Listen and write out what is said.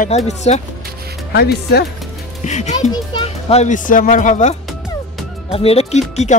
Hi Bissa, hi Bissa, hi Bissa, মারহাবা। আপনি এটা কি কি কাম?